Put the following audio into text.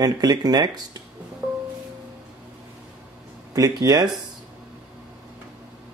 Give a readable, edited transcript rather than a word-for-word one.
And click next. Click yes.